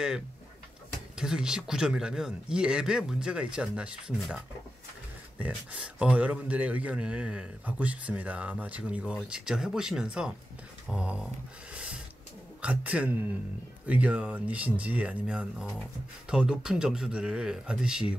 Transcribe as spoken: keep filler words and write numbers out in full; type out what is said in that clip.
계속 이십구 점이라면 이 앱에 문제가 있지 않나 싶습니다. 네, 어, 여러분들의 의견을 받고 싶습니다. 아마 지금 이거 직접 해보시면서 어, 같은 의견이신지 아니면 어, 더 높은 점수들을 받으시고.